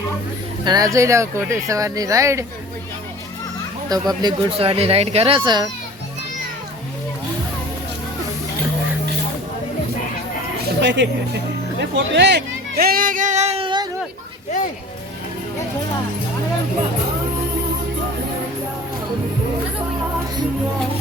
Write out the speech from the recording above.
અને આ જોઈ લો ઘોડસવારની રાઈડ. તો પબ્લિક ઘોડસવારની રાઈડ કરે છે. ફોટો. એ.